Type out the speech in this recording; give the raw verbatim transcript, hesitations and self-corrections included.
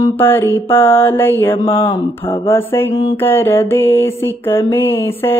పరిపాలయ మాం భవ శంకర దేశిక మే.